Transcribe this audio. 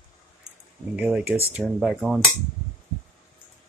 And go like this, turn back on.